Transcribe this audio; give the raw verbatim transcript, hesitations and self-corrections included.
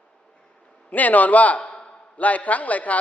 แน่นอนว่าหลายครั้งหลายครา